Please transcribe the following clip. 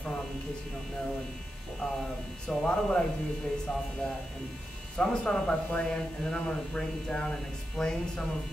From, in case you don't know. And so a lot of what I do is based off of that. And so I'm gonna start off by playing, and then I'm gonna break it down and explain some of